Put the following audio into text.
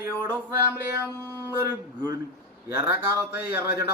YouTube family అందరి good. ఎర్ర car వస్తాయి, ఎర్ర జెండా.